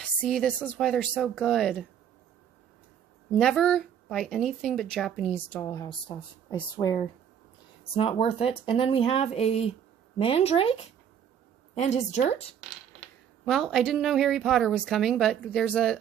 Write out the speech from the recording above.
See, this is why they're so good. Never buy anything but Japanese dollhouse stuff. I swear. It's not worth it. And then we have a Mandrake and his dirt. Well, I didn't know Harry Potter was coming, but there's a